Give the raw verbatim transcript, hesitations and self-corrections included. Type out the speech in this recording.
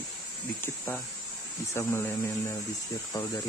Di kita bisa meminimalisir kalau dari.